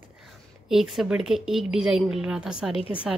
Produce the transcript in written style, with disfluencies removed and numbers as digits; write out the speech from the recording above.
एक से बढ़ के एक डिज़ाइन मिल रहा था सारे के सारे।